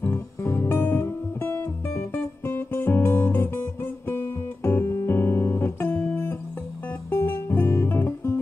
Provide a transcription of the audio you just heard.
(no speech)